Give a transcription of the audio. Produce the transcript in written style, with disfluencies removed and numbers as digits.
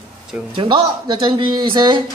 ជើងដកយកចេញពី IC។